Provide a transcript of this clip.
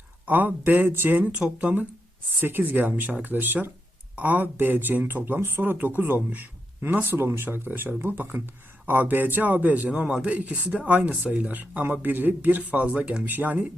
A, B, C'nin toplamı 8 gelmiş arkadaşlar. A, B, C'nin toplamı sonra 9 olmuş. Nasıl olmuş arkadaşlar bu? Bakın ABC, ABC normalde ikisi de aynı sayılar. Ama biri bir fazla gelmiş. Yani